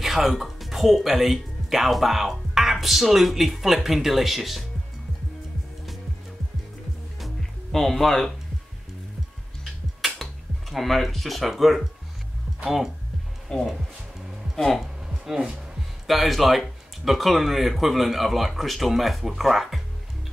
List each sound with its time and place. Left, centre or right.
0.0 s speech: centre
7.2 s music: centre
10.7 s speech: centre
13.5 s speech: centre
15.0 s a sound: centre
16.1 s speech: centre